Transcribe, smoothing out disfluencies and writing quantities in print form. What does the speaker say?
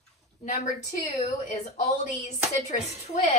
Number 2 is Oldies Citrus Twist.